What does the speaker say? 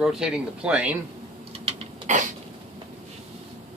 Rotating the plane.